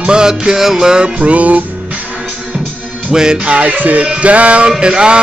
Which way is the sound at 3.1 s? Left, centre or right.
Centre.